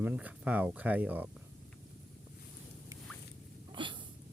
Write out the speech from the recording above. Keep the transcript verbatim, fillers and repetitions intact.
มันเฝ้าไข่ออก